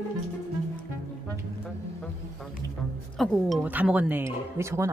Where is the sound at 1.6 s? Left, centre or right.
Centre.